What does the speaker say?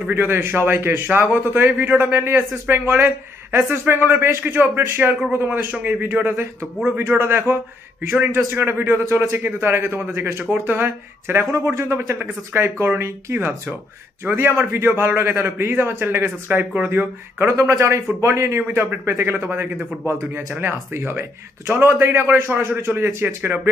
ভিডিওতে সবাইকে স্বাগত। তো এই ভিডিওটা মেনলি এসএস বেঙ্গলের বেশ কিছু আপডেট শেয়ার করবো তোমাদের সঙ্গে এই ভিডিওটাতে। তো পুরো ভিডিওটা দেখো, ভীষণ ইন্টারেস্টিং একটা ভিডিওতে চলেছে। কিন্তু তার আগে তোমাদের জিজ্ঞাসা করতে হয়, যারা এখনো পর্যন্ত আমার চ্যানেলটাকে সাবস্ক্রাইব করোনি, কি ভাবছো? যদি আমার ভিডিও ভালো লাগে তাহলে প্লিজ আমার চ্যানেলটাকে সাবস্ক্রাইব করে দিও, কারণ তোমরা জানো এই ফুটবল নিয়ে নিয়মিত আপডেট পেতে গেলে তোমাদের কিন্তু ফুটবল দুনিয়া চ্যানেলে আসতেই হবে। তো চলো আর দেরি না করে সরাসরি চলে যাচ্ছি আজকের আপডেট।